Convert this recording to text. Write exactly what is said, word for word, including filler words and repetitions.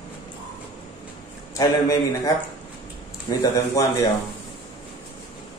ไทยแลนด์ไม่มีนะครับ มีแต่แตงกวาเดียว